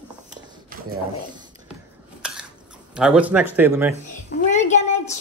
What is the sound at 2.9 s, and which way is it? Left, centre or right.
Speech, centre.